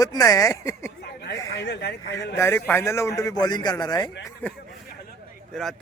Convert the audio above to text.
होत नाही. डायरेक्ट फायनलला म्हणतो मी बॉलिंग करणार आहे. तर आता.